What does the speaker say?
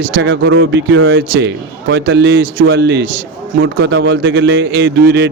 টাকা করেও বিক্রি হয়েছে, 45, 44। মোট কথা বলতে গেলে এই দুই রেট।